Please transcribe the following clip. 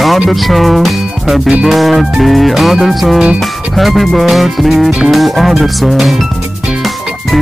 Adarsha, happy birthday Adarsha, happy birthday to Adarsha.